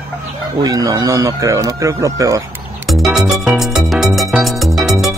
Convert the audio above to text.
Uy, no, no, no creo que lo peor.